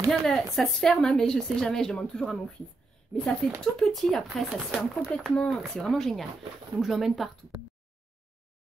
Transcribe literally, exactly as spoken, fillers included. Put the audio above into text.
Bien, là, ça se ferme, hein, mais je sais jamais, je demande toujours à mon fils. Mais ça fait tout petit après, ça se ferme complètement. C'est vraiment génial. Donc je l'emmène partout.